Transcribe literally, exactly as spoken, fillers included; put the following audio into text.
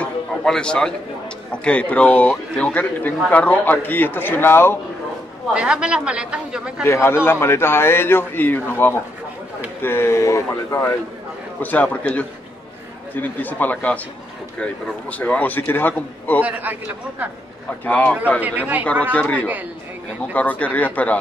Vamos para el ensayo. Ok, pero tengo que tengo un carro aquí estacionado. Déjame las maletas y yo me encargo de Dejarle las todo. Maletas a ellos y nos vamos. Este, Las maletas a ellos. O sea, porque ellos tienen que irse para la casa. Ok, pero ¿cómo se van? O si quieres acom- o- Pero alquilamos un carro. Ah, Alquilamos un carro. Tenemos un Tienen ahí carro aquí arriba. parados en el- en el Tenemos un carro aquí arriba esperando.